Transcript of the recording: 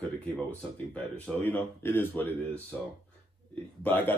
Could have came up with something better. So, you know, it is what it is. So, but I got